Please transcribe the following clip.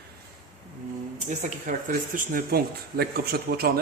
Jest taki charakterystyczny punkt, lekko przetłoczony.